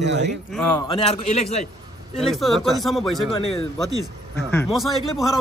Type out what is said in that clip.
अनि अर्को एलेक्स दाइ, एलेक्स त कतिसम्म भइसक्यो भने भतिज मसँग एक्लै पोखरा।